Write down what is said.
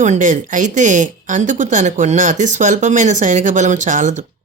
ఉండేది. అయితే అందుకు తనకున్న అతి స్వల్పమైన సైనిక బలం చాలదు.